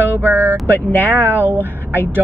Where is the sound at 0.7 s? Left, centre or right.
Left.